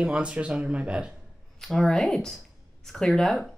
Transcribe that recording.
Monsters under my bed. All right. It's cleared out.